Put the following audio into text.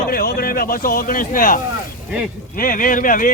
19 રૂપિયા, 219 ને 20 રૂપિયા.